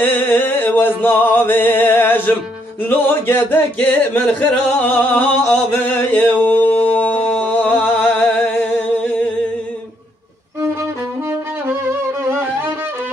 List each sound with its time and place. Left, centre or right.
0.0 s music: left
5.7 s a sound: left
12.3 s music: right